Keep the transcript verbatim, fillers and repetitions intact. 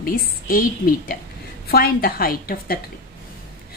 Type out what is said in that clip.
Is eight meter. Find the height of the tree.